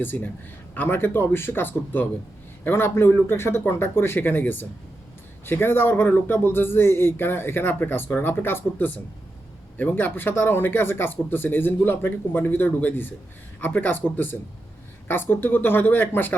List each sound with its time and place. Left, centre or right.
0.0 s speech: left